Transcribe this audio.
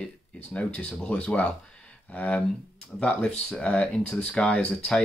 It's noticeable as well. That lifts into the sky as a tail.